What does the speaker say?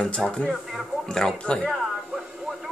Done talking, then I'll play.